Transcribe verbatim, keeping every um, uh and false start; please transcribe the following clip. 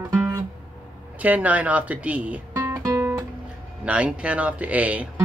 ten nine off to D, nine ten off to A.